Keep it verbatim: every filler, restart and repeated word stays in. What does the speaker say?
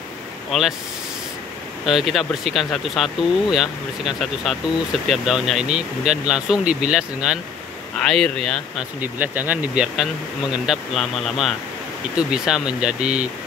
Oles, eh, kita bersihkan satu-satu ya, bersihkan satu-satu setiap daunnya ini, kemudian langsung dibilas dengan air ya, langsung dibilas, jangan dibiarkan mengendap lama-lama. Itu bisa menjadi